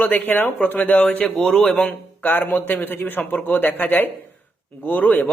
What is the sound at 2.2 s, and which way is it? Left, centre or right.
A man's voice, left.